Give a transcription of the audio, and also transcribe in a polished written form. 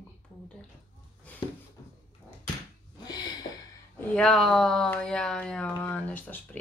Puder. Jao, jao, jao, nešto.